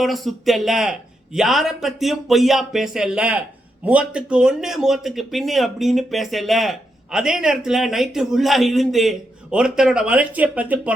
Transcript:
சுத்தல, யாரை பத்தியும் பொய்யா பேசல, முகத்துக்கு ஒண்ணு முகத்துக்கு பின்னு அப்படின்னு பேசல. அதே நேரத்துல நைட்டு ஃபுல்லா இருந்து ஒருத்தரோட வளர்ச்சியை பத்தி.